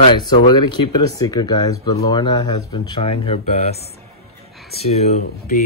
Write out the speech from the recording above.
All right, so we're gonna keep it a secret, guys, but Lorna has been trying her best to be